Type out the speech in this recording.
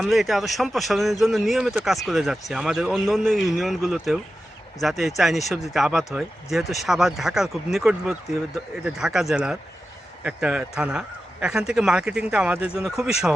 আমরা এটা আরও সম্প্রসারণের জন্য নিয়মিত কাজ করে যাচ্ছি আমাদের অন্য অন্য ইউনিয়নগুলোতেও, যাতে এই চাইনিজ সবজিটা আবাদ হয়। যেহেতু সাভার ঢাকার খুব নিকটবর্তী, এটা ঢাকা জেলার একটা থানা, এখান থেকে মার্কেটিংটা আমাদের জন্য খুবই সহজ।